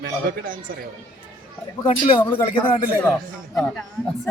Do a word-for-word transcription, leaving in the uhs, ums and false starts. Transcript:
മെൽബക്ക് dance അറിയാമോ? ഇപ്പൊ കണ്ടില്ലേ, നമ്മൾ കളിക്കുന്നത് കണ്ടില്ലേ? ആ.